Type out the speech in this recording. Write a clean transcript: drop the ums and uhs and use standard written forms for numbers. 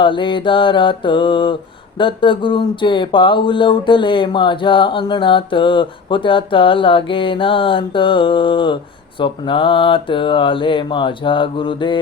आले दारात. दत्तगुरूंचे पाऊल उठले माझ्या अंगणात, होत्याचा लागे अंत. स्वप्नात आले माझ्या गुरुदेव.